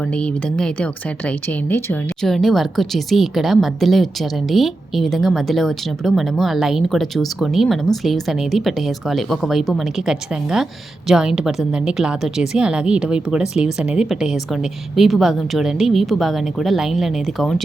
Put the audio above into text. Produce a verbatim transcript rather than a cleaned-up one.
ఈ విధంగా అయితే ఒకసారి ట్రై చేయండి. చూడండి చూడండి వర్క్ వచ్చేసి ఇక్కడ మధ్యలో వచ్చారండి. ఈ విధంగా మధ్యలో వచ్చినప్పుడు మనము ఆ లైన్ కూడా చూసుకొని మనము స్లీవ్స్ అనేది పెట్టేసుకోవాలి. ఒకవైపు మనకి ఖచ్చితంగా జాయింట్ పడుతుందండి క్లాత్ వచ్చేసి. అలాగే ఇటువైపు కూడా స్లీవ్స్ అనేది పెట్టేసుకోండి. వీపు భాగం చూడండి, వీపు భాగాన్ని కూడా లైన్లు అనేది కౌంట్.